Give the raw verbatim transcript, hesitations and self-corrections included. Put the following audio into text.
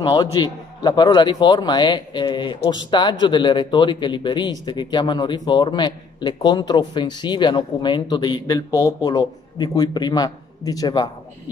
Oggi la parola riforma è eh, ostaggio delle retoriche liberiste che chiamano riforme le controffensive a nocumento dei, del popolo di cui prima dicevamo.